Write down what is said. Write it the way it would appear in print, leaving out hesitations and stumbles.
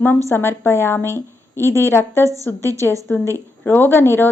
సమర్పయామి. ఇది రక్త శుద్ధి చేస్తుంది. రోగ నిరోధక.